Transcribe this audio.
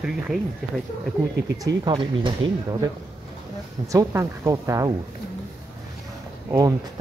Drei Kinder. Ich will eine gute Beziehung haben mit meinen Kindern, oder? Und so denkt Gott auch. Und